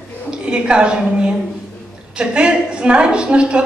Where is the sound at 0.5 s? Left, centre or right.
Centre.